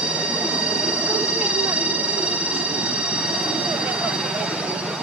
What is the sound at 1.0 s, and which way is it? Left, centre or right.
Vehicle, right.